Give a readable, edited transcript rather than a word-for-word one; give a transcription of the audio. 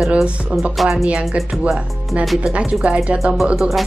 Terus untuk klan yang kedua. Nah, di tengah juga ada tombol untuk.